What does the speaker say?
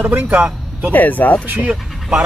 Brincar. Todo mundo curtia.